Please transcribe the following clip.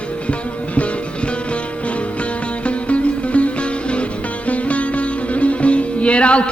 Yeraltı.